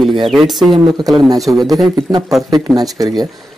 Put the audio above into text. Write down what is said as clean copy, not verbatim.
मिल गया, रेड से ही हम लोग का कलर मैच हो गया। देखें कितना परफेक्ट मैच कर गया।